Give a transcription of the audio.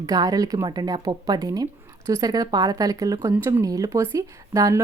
గారెలకి మటండి ఆ పప్పు అదిని. చూసారు కదా, పాల తాలికల్లో కొంచెం నీళ్లు పోసి దానిలో.